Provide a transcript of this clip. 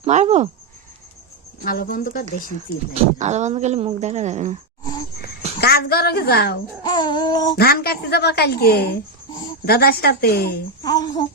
মারবো? আলো বন্ধ কর, দেখি। আলো বন্ধ করলে মুখ দেখা যাবে না। কাজ করো, যাও, ধান কাটতে যাবা কালকে দাদার সাথে।